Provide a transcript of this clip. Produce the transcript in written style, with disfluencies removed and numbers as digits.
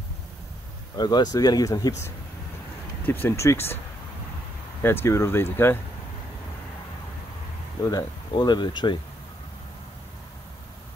Alright guys, so we're going to give some tips and tricks how to get rid of these, okay? Look at that, all over the tree.